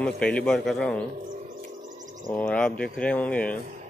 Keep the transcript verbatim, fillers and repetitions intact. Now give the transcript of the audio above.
मैं पहली बार कर रहा हूँ और आप देख रहे होंगे।